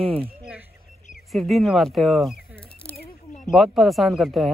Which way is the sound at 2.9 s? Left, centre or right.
Left.